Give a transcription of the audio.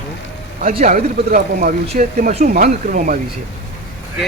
આજે આવેદનપત્ર આપવામાં આવ્યું છે, તેમાં શું માંગ કરવામાં આવી છે? કે